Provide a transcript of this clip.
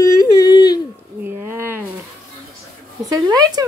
Yeah. You said hello to